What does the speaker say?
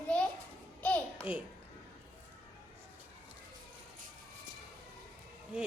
1. 1. हे.